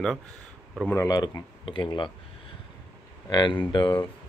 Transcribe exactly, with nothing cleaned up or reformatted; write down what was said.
ரொம்ப நல்லாயிருக்கும், ஓகேங்களா? அண்ட்.